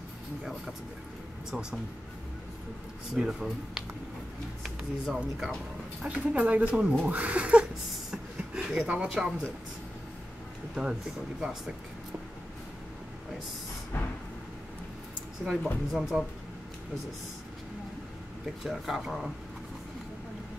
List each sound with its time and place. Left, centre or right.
1.5 s speech: centre
3.2 s speech: centre
5.1 s speech: centre
6.0 s speech: centre
8.1 s a sound: centre
8.8 s speech: centre
10.7 s speech: centre
13.9 s vehicle: left
15.5 s speech: centre
18.6 s speech: centre